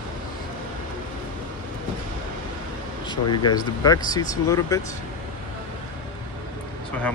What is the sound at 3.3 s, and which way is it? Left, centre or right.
Speech, centre.